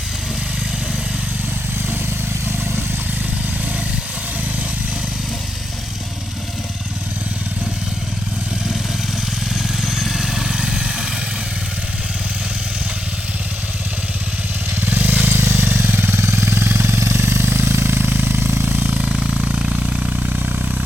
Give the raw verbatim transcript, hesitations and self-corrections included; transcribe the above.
(no speech)